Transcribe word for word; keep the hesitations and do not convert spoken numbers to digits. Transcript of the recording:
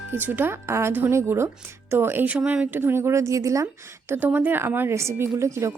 কিছুটা ধনে গুঁড়ো। তো এই সময় আমি একটু ধনে গুঁড়ো দিয়ে দিলাম। তো তোমাদের আমার রেসিপিগুলো কীরকম।